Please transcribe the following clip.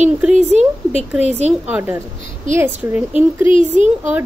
Increasing, decreasing order. Yes student, increasing or